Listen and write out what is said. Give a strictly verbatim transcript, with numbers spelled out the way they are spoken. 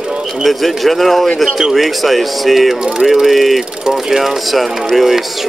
In the general, in the two weeks, I see him really confident and really strong.